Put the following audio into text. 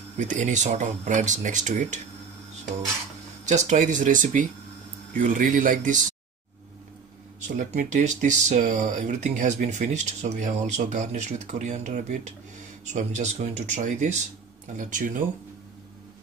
With any sort of breads next to it. So just try this recipe, you will really like this. So let me taste this. Everything has been finished. So we have also garnished with coriander a bit. So I'm just going to try this and let you know.